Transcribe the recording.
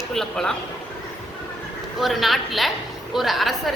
போகலாம். ஒரு நாட்டில் ஒரு அரசர்.